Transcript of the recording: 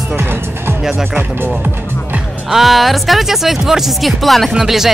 Тоже неоднократно бывал. Расскажите о своих творческих планах на ближайшее.